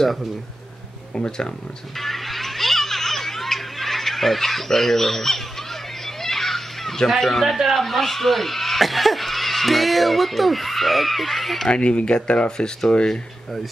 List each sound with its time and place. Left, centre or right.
1.1 s speech: left
2.0 s music: centre
7.2 s speech: centre
7.4 s speech: centre
7.7 s speech: centre
11.7 s speech: left